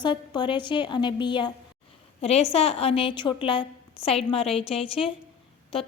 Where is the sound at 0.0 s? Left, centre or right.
Centre.